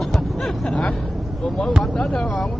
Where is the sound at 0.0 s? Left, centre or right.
Centre.